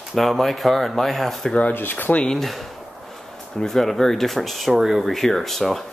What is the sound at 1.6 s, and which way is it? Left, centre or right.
Speech, left.